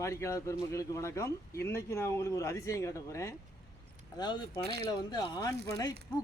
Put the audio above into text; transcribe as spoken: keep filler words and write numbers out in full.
வாடிக்கையாளர் பெருமக்களுக்கு வணக்கம். இன்றைக்கி நான் உங்களுக்கு ஒரு அதிசயம் காட்ட போகிறேன். அதாவது பனையில் வந்து ஆண் பனை பூ.